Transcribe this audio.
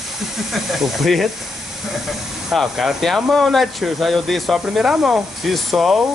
O preto. Ah, o cara tem a mão, né, tio? Já eu dei só a primeira mão. Fiz só.